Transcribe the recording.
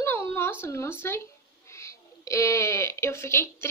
Não, nossa, não sei. Eu fiquei triste.